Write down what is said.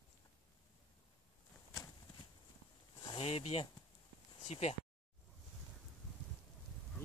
Très bien. Super.